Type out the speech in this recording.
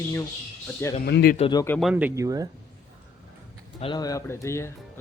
અત્યારે મંદિર તો જો કે બંધ થઈ ગયું હે. હાલો, હવે આપણે જઈએ.